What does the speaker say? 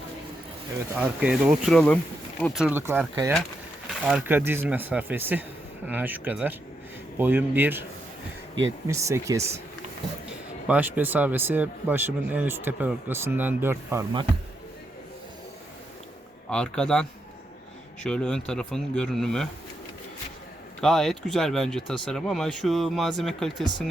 Evet, arkaya da oturalım. Oturduk arkaya. Arka diz mesafesi aha, şu kadar. Boyum 1.78. Baş mesafesi başımın en üst tepe noktasından 4 parmak. Arkadan şöyle ön tarafın görünümü. Gayet güzel bence tasarım ama şu malzeme kalitesini